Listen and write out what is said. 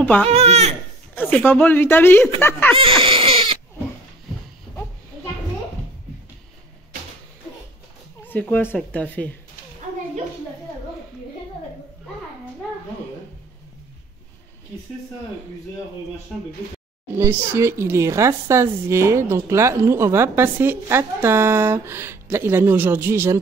Pas. C'est pas bon le vitamine. C'est quoi ça que t'as fait? Un avion qui m'a fait d'abord et puis Ah ouais. Qui c'est ça, user machin, bébé? Monsieur, il est rassasié. Donc là, nous, on va passer à table. Là, il a mis aujourd'hui, j'aime.